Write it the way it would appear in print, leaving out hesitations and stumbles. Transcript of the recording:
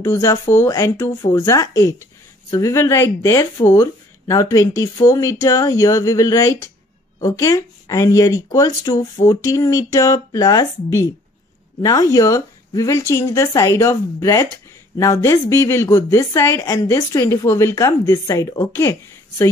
2s are 4 and 2 4s are 8. So we will write therefore, now 24 meter here we will write, okay, and here equals to 14 meter plus B. Now here we will change the side of breadth. Now this B will go this side and this 24 will come this side, okay. So